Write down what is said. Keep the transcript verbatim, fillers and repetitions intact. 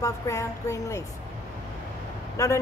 Above ground green leaf. Not only